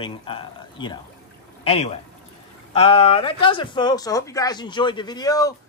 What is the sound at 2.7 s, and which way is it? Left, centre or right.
Speech, centre.